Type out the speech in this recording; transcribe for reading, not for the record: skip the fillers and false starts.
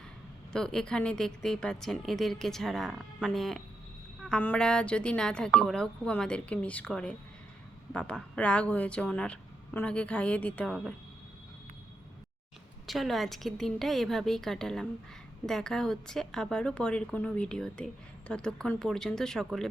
তো এখানে দেখতেই পাচ্ছেন এদেরকে ছাড়া মানে আমরা যদি না থাকি ওরাও খুব আমাদেরকে মিস করে। বাবা রাগ হয়েছে ওনার, ওনাকে খাইয়ে দিতে হবে। চলো আজকের দিনটা এভাবেই কাটালাম। দেখা হচ্ছে আবারও পরের কোনো ভিডিওতে। ততক্ষণ পর্যন্ত সকলে।